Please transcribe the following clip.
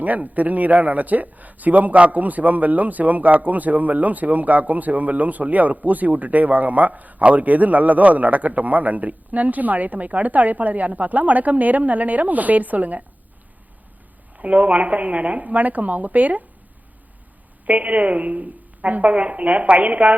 திருநீரா நினைச்சு சிவம் காக்கும் சிவம் வெல்லும், சிவம் காக்கும் சிவம் வெல்லும், சிவம் காக்கும் சிவம் வெல்லும் சொல்லி அவர் பூசி விட்டுட்டே வாங்கம்மா. அவருக்கு எது நல்லதோ அது நடக்கட்டும்மா. நன்றி. நன்றி அழைத்தமைக்கு. அடுத்த அழைப்பாளர் யாருன்னு பார்க்கலாம். வணக்கம், நேரம் நல்ல நேரம், உங்க பேர் சொல்லுங்க. ஹலோ, வணக்கம் மேடம். வணக்கம்மா, உங்க பேரு? பேரு கற்பகங்க. பையனுக்காக.